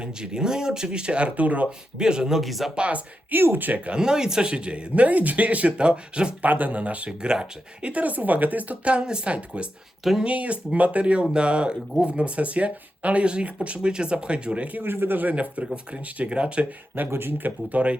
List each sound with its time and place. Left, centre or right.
0.0 s speech: centre; by 1.6 s right
1.6 s speech: right
2.3 s speech: centre
2.7 s speech: right
3.3 s speech: right
3.9 s speech: centre
6.4 s speech: right
7.9 s speech: right
10.0 s speech: centre
10.2 s speech: right
14.8 s speech: right
17.1 s speech: right
17.7 s speech: right